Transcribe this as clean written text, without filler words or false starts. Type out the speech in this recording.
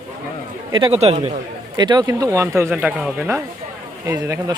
এটা কত আসবে? এটাও কিন্তু 1000 টাকা হবে না? এই যে দেখেন।